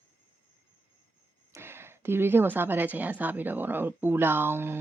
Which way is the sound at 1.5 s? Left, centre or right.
Right.